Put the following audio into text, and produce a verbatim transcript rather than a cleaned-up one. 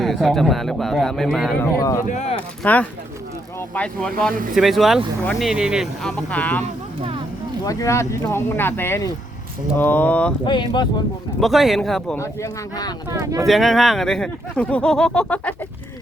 เขาจะมาหรือเปล่าถ้าไม่มาเราก็ ฮะ ออกไปสวนก่อน สิไปสวน สวนนี่นี่นี่เอามะขาม สวนอยู่นะที่ของคุณนาเตนี่ อ๋อ เคยเห็นบ่สวนผมน่ะ บ่เคยเห็นครับผม เอาเสียงห่างๆอะ เสียงข้างๆอ่ะดิ